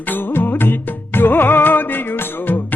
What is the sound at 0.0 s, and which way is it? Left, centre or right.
Music, left.